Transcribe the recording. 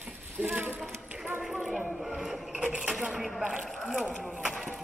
You want me back? No.